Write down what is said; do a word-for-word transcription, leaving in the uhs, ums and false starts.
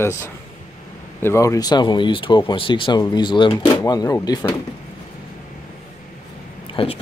As their voltage, some of them use twelve point six, some of them use eleven point one, they're all different. H